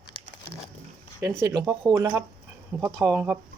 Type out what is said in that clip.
เป็นศิษย์หลวงพ่อคูณนะครับ หลวงพ่อทองครับ